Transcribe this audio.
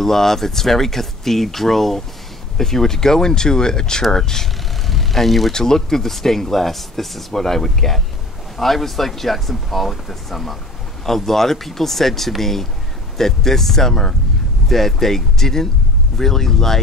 Love. It's very cathedral. If you were to go into a church and you were to look through the stained glass, this is what I would get. I was like Jackson Pollock this summer. A lot of people said to me that this summer that they didn't really like.